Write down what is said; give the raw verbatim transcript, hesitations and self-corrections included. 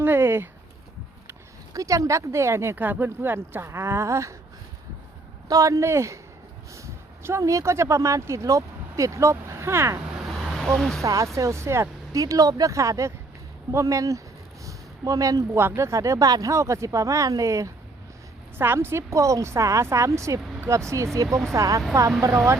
เลย คือจังดักแด้เนี่ยค่ะ เพื่อนๆจ๋า ตอนนี้ ช่วงนี้ก็จะประมาณติดลบติดลบห้า องศาเซลเซียสติดลบเด้อค่ะเด้อ บ่แม่น บ่แม่นบวกเด้อค่ะเด้อบ้านเฮาก็สิประมาณเลย สามสิบกว่าองศาสามสิบเกือบสี่สิบองศาความร้อน